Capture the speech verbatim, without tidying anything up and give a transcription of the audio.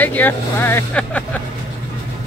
Thank you. Bye.